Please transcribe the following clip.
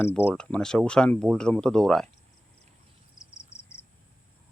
Bolt, মানে সে Usain বোল্টের মতো দৌড়ায়।